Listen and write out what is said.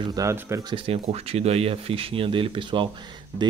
Ajudado, espero que vocês tenham curtido aí a fichinha dele, pessoal.